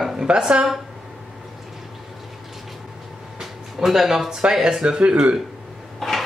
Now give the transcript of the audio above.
Wasser und dann noch 2 Esslöffel Öl.